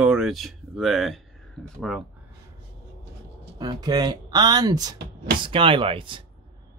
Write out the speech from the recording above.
Storage there as well. Okay, and the skylight.